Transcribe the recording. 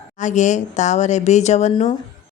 ಹಾಗೆ ತಾವರೆ ಬೀಜವನ್ನು.